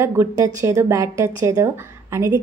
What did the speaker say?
Good touch ఏదో bad touch ఏదో అనేది.